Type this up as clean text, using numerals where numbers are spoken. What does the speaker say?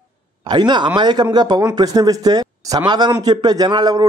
అయినా అమాయకంగా పవన్ ప్రశ్న వేస్తే సమాధానం చెప్పే జనాలెవరూ.